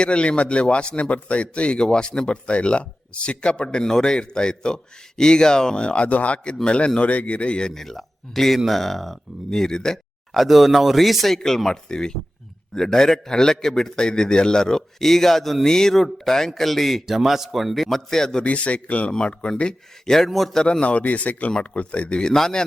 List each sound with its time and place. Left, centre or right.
0.0 s speech: left
7.7 s speech: centre
9.5 s a man's voice: centre
10.3 s a man's voice: centre
17.1 s speech: centre
18.4 s speech: left
20.1 s a man's voice: centre
20.6 s speech: centre
20.8 s speech: left
22.4 s a man's voice: centre